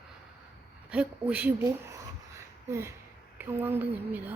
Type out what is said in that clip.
155 네, 경광등입니다.